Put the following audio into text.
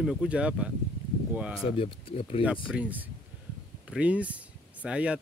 Nimekuja hapa kwa sababu ya Prince. Ya Prince. Prince sahi.